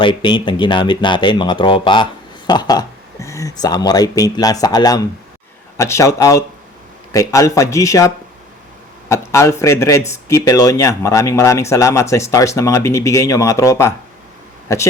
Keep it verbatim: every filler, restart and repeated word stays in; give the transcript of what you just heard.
Paint ang ginamit natin, mga tropa. Samurai paint lang sa kalam. At shout out kay Alpha G-Shop at Alfred Reds Kipelonia. Maraming maraming salamat sa stars na mga binibigay nyo, mga tropa. At